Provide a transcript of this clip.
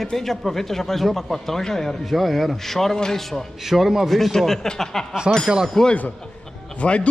Repente aproveita, já faz um pacotão e já era. Já era. Chora uma vez só. Chora uma vez só. Sabe aquela coisa? Vai.